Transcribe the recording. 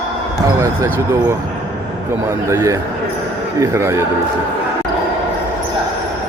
Але це чудово команда є і грає, друзі.